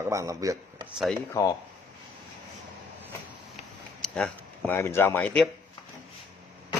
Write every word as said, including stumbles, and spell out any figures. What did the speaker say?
Các bạn làm việc sấy khò. Nha, mai mình giao máy tiếp.